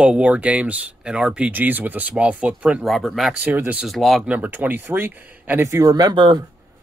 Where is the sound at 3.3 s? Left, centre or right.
Right.